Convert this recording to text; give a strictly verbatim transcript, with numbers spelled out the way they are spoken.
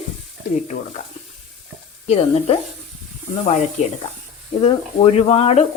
ഇതിട്ട് കൊടുക്കാം. ഇതെന്നിട്ട് ഒന്ന് വഴറ്റിയെടുക്കാം. ഇത് ഒരുപാട്.